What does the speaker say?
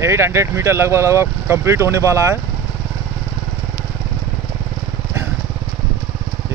800 metre लगभग लगभग complete होने वाला है।